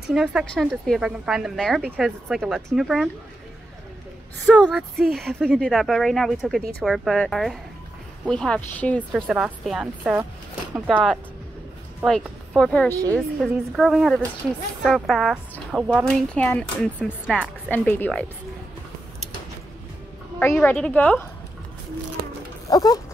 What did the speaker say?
Latino section to see if I can find them there because it's like a Latino brand. So let's see if we can do that. But right now we took a detour, but we have shoes for Sebastian. So I've got like 4 pair of shoes because he's growing out of his shoes so fast. A watering can and some snacks and baby wipes. Are you ready to go? Yeah. Okay.